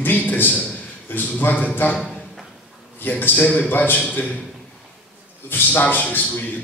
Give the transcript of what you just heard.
Бійтеся виступати так, як це ви бачите в старших своїх.